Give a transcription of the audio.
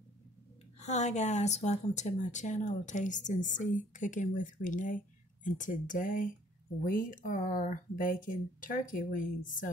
Hi guys, welcome to my channel, Taste and See Cooking with Renae, and today we are baking turkey wings. So